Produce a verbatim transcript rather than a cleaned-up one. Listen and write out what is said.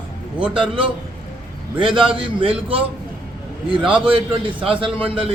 ఓటర్లు మేధావి మేలుకో. ఈ రాబోయేటువంటి శాసన మండలి.